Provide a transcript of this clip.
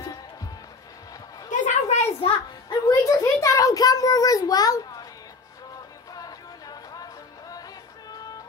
Guys, how rare is that? And we just hit that on camera as well.